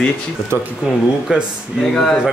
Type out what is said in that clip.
Eu tô aqui com o Lucas e o Lucas vai